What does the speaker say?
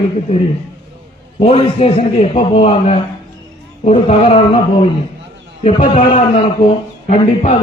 தெரியும். போலீஸ் ஸ்டேஷனுக்கு எப்ப போவாங்க? ஒரு தகராறுனா போவீங்க. எப்ப தகராறு நடக்கும்? கண்டிப்பா.